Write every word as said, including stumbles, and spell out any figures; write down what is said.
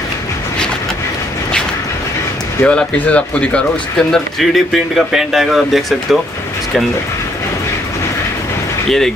ये वाला पीसेस आपको दिखा रहा हूँ, इसके अंदर three D print का पेंट आएगा, आप देख सकते हो इसके अंदर। ये देखिए।